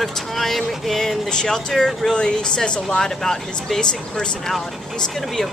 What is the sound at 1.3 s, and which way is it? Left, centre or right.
Speech, centre.